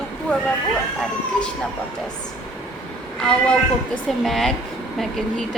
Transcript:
টুকুয়া বাবু আর Krishna potash. আউ আউ করতেছে ম্যাকের হিট।